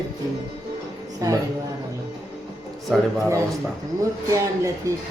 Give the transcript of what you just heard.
12:30ला. 12:30 वाजता. मूर्ती आणल्या ती.